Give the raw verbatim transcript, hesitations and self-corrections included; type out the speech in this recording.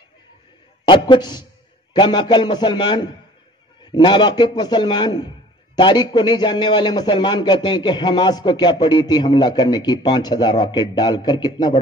अब कुछ कम अकल मुसलमान, नावाकिफ मुसलमान, तारीख को नहीं जानने वाले मुसलमान कहते हैं कि हमास को क्या पड़ी थी हमला करने की, पांच हजार रॉकेट डालकर कितना बड़ा।